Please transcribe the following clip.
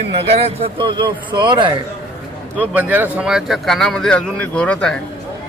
नगाऱ्याचा तो जो स्वर आहे तो बंजारा समाजाच्या कानामध्ये अजूनही घोरत आहे.